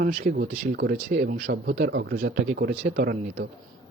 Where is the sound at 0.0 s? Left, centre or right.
Right.